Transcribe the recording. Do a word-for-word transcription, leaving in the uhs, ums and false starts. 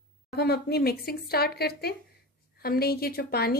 अब हम अपनी मिक्सिंग स्टार्ट करते हैं। हमने ये जो पानी